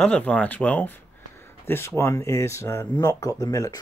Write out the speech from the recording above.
Another Via 12. This one is not got the military.